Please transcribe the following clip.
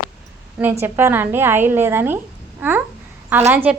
నేను చెప్పానండి ఆయిల్ లేదని. అలా అని చెప్పి.